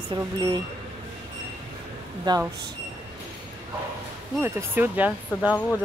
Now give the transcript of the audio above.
Рублей. Да уж. Ну, это все для садоводов.